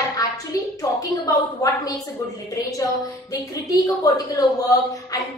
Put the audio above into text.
Actually talking about what makes a good literature. They critique a particular work and